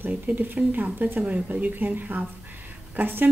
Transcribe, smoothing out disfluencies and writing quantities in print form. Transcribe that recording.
The different templates available. You can have custom.